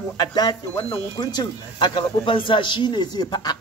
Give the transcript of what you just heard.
A datse wannan hukuncin, a karɓi fansa shine zai fi.